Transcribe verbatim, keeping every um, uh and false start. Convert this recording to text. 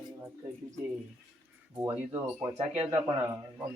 વાત કરી હતી તે ભુવાજી તો પચા કહેતા પણ આમ.